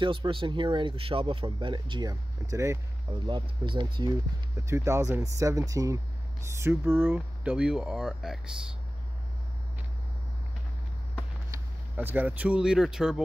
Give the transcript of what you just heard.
Salesperson here, Randy Kushaba from Bennett GM, and today I would love to present to you the 2017 Subaru WRX. That's got a 2-liter turbo